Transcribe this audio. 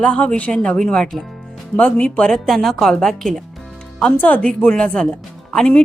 हा विषय नवीन वाटला. मग मी परत त्यांना कॉलबॅक केला. आमचं अधिक बोलणं झालं आणि मी.